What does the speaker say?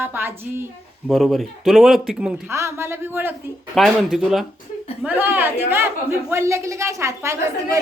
आजी. बरोबर आहे. तुला ओळखती का मग ती? हा, मला बी ओळखती. काय म्हणते तुला? मला ती काय मी बोलले की काय हात पाय करते.